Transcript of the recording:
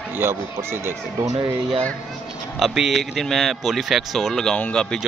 ये आप ऊपर से देख सकते डोनर एरिया है। अभी एक दिन मैं पॉलीफैक्स और लगाऊंगा। अभी जो।